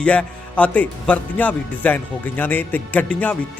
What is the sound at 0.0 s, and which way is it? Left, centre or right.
Speech, centre.